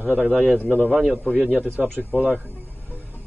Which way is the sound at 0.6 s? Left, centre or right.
Left.